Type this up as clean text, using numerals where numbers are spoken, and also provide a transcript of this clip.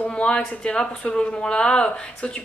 Moi, etc., pour ce logement là, est-ce que tu